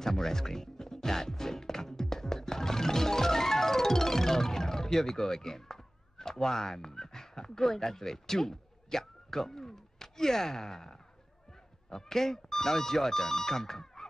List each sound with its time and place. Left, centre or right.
0.0 s music: centre
11.9 s speech: centre